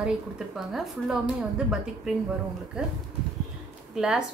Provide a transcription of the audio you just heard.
மாதிரி கொடுத்துருப்பாங்க. ஃபுல்லாகவுமே வந்து பத்திக் பிரிண்ட் வரும் உங்களுக்கு. கிளாஸ்.